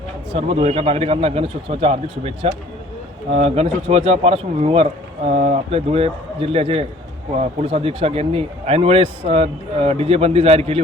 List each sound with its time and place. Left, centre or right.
0.3 s speech: right